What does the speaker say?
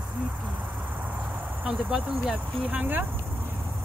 Sleeping. On the bottom we have Pihanga.